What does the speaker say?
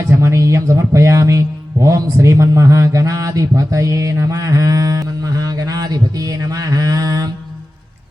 చమనీయం సమర్పయామి. ఓం శ్రీమన్మహాగణాధిపతయే నమః. మన్మహాగణాధిపతయే నమః.